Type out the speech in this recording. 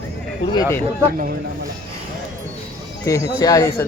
कुठं घेते? ते 40.